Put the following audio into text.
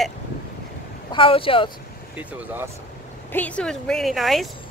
How was yours? Pizza was awesome. Pizza was really nice.